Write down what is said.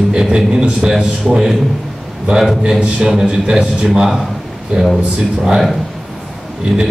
Termina os testes com ele, vai para o que a gente chama de teste de mar, que é o Sea Trial, e